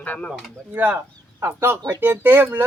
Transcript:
นี่ว่าเอากล้องข่อยเต็มๆเล